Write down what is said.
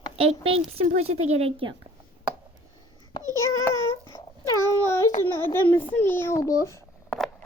Ekmek için poşete gerek yok. Ya ben borcunu ödemesem iyi olur.